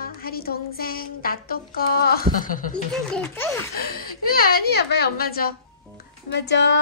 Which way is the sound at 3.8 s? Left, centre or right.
Left.